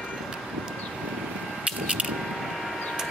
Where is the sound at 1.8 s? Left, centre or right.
Right.